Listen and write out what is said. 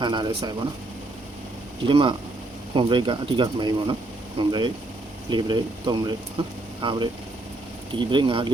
ဖန်ထားတဲ့ size ပေါ့နော်။ဒီထဲမှာ ခွန် brake ကအဓိက main ပေါ့နော်။ ခွန် brake 4 brake 3 brake နော်5 brake ဒီ brake 5